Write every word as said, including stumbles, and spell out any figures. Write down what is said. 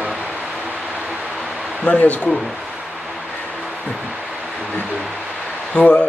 من يذكره؟ هو.